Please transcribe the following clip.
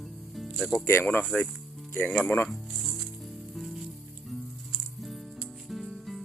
ได้พวกแกงบ่เนาะได้แกงย้อนบ่เนาะ